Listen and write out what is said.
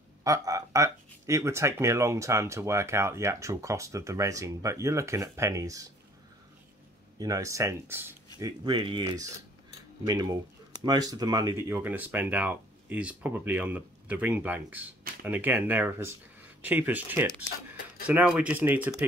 It would take me a long time to work out the actual cost of the resin, but you're looking at pennies, you know, cents. It really is minimal. Most of the money that you're going to spend out is probably on the ring blanks. And again, they're as cheap as chips. So now we just need to pick